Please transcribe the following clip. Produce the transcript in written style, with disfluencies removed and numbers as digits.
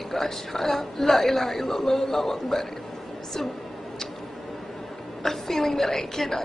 Gosh, La ilaha illallah, Allahu Akbar. So a feeling that I cannot